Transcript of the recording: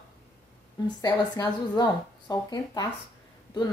Um céu assim azulzão, sol quentaço. Do